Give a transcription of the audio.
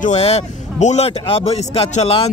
जो है बुलेट, अब इसका चालान।